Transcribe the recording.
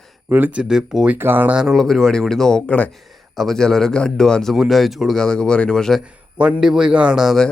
വിളിച്ചിട്ട് പോയി കാണാനുള്ള പരിപാടിയും കൂടി നോക്കണേ. അപ്പോൾ ചിലരൊക്കെ അഡ്വാൻസ് മുന്നേ അയച്ചു കൊടുക്കാന്നൊക്കെ പറയുന്നു. പക്ഷേ വണ്ടി പോയി കാണാതെ